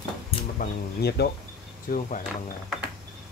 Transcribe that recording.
Nhưng mà bằng nhiệt độ chứ không phải là bằng.